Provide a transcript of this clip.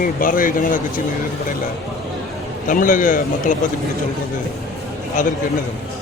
பாரதிய ஜனதா கட்சியில் ஈடுபடையில் தமிழக மக்களை பற்றி இப்படி சொல்கிறது, அதற்கு என்ன?